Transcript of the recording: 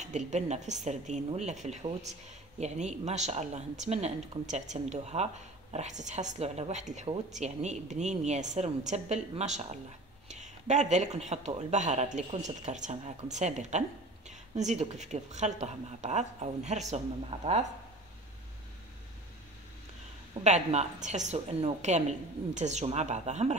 البنه في السردين ولا في الحوت، يعني ما شاء الله. نتمنى انكم تعتمدوها، راح تتحصلوا على واحد الحوت يعني بنين ياسر ومتبل ما شاء الله. بعد ذلك نحطوا البهارات اللي كنت ذكرتها معكم سابقا، ونزيدوا كيف كيف نخلطوها مع بعض او نهرسوهم مع بعض. وبعد ما تحسوا انه كامل امتزجوا مع بعضهم.